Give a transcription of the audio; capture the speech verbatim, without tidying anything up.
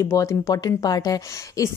बहुत important part है। इस।